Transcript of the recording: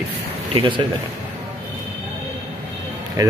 ঠিক আছে, দেখেন।